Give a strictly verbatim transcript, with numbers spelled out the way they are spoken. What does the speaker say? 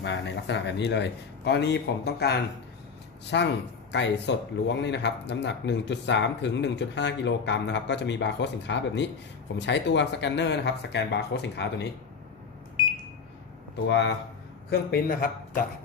มาในลักษณะแบบนี้เลยกรณีผมต้องการ ชั่งไก่สดล้วงนี่นะครับ น้ำหนัก หนึ่งจุดสาม ถึง หนึ่งจุดห้า กิโลกรัมนะครับ ก็จะมีบาร์โค้ดสินค้าแบบนี้ ผมใช้ตัวสแกนเนอร์นะครับ สแกนบาร์โค้ดสินค้าตัวนี้ ตัว เครื่องปริ้นนะครับจะ